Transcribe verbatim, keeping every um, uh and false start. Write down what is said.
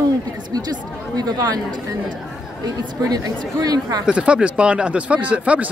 Because we just, we've a bond and it's brilliant, it's brilliant crack. There's a fabulous bond and there's fabulous, yeah. fabulous.